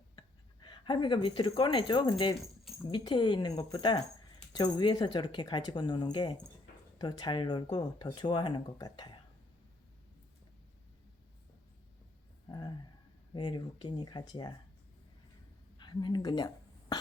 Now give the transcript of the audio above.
할미가 밑으로 꺼내줘. 근데 밑에 있는 것보다 저 위에서 저렇게 가지고 노는 게 더 잘 놀고 더 좋아하는 것 같아요. 아, 왜 이리 웃기니 가지야. 할미는 그냥.